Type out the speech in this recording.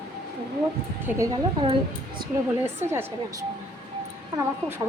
তবুও থেকে গেল, কারণ স্কুলে বলে এসছে যে আজকে আমি আসবো না, কারণ আমার খুব সমস্যা।